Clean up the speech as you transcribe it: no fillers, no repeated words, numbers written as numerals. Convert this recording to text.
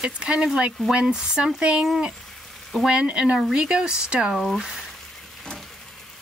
It's kind of like when an Origo stove